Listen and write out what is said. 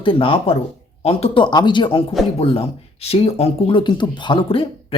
না পারো, অন্তত আমি যে অঙ্কগুলি বললাম সেই অঙ্কগুলো কিন্তু ভালো করে।